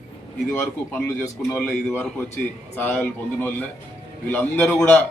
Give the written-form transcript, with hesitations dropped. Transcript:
ఇది వరకు పనులు చేసుకున్న వాళ్ళే, ఇది వరకు వచ్చి సహాయాలు పొందిన వాళ్ళే. వీళ్ళందరూ కూడా.